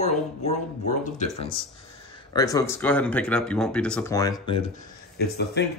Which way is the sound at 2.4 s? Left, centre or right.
Centre.